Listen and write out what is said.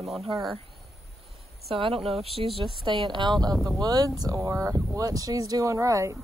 On her. So I don't know if she's just staying out of the woods or what she's doing right.